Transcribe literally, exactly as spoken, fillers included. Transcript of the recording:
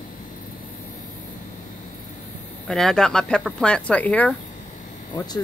And then I got my pepper plants right here, which is